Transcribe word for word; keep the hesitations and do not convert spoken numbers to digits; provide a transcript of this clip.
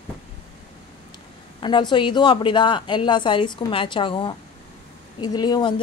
And also இதுவும் அப்படி தான், எல்லா சாரீஸ்க்கும் மேட்ச் ஆகும். இதுலேயும் வந்து.